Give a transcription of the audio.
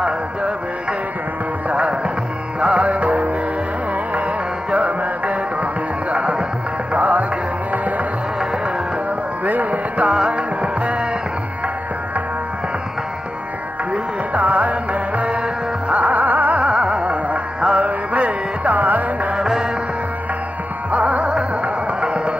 जब से तुम।